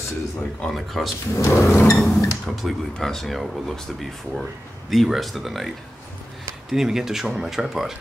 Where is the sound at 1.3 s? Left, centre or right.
Left.